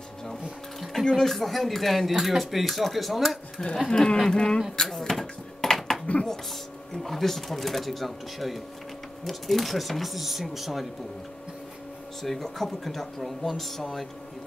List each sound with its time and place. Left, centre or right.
0.7 s speech: centre
3.9 s speech: centre
4.8 s a sound: centre
6.1 s a sound: left
7.0 s speech: centre
12.2 s speech: centre